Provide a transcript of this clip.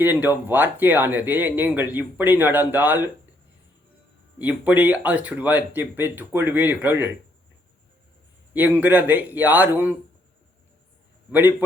என்ற வார்த்தையானது நீங்கள் இப்படி நடந்தால் இப்படி ஆசீர்வாதத்தை பெற்றுக்கொள்வீர்கள் என்கிறதை யாரும்.